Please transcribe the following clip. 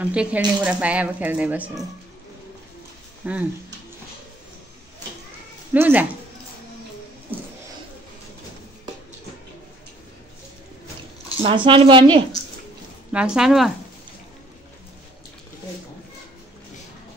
त्यो खेल्ने कुरा पाएँ, अब खेल्दै बस्छु। लु जा। भात सार्नु भयो नि, भात सार्नु भयो।